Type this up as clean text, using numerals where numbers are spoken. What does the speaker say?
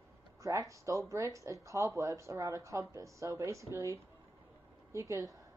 Cracked stone bricks and cobwebs around a compass. So basically, you could.